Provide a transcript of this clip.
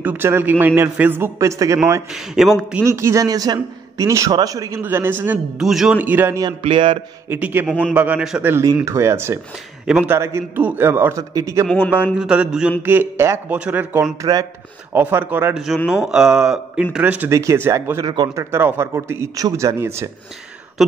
YouTube channel কিংবা Indian Facebook page থেকে নয়। এবং তিনি কি জানিয়েছেন? তিনি সরাসরি কিন্তু জানিয়েছেন যে দুজন ইরানিয়ান প্লেয়ার এটিকে মোহনবাগানের সাথে লিঙ্কড হয়ে আছে এবং তারা কিন্তু অর্থাৎ এটিকে মোহনবাগান কিন্তু তাদের দুজনকে এক বছরের কন্ট্রাক্ট অফার করার জন্য ইন্টারেস্ট দেখিয়েছে, এক বছরের কন্ট্রাক্ট তারা অফার করতে ইচ্ছুক জানিয়েছে। তো।